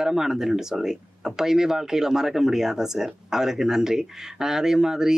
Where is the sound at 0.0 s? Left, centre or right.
Centre.